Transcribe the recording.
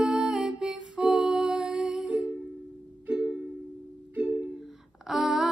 Before.